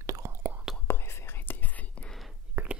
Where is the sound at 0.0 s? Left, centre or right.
Right.